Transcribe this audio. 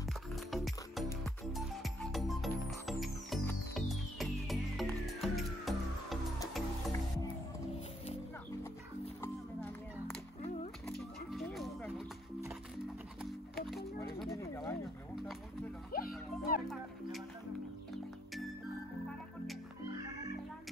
No, no me da miedo. Le gusta mucho. Por eso tiene caballos, le gusta mucho y le gusta cabalgar. Levantando. Para porque.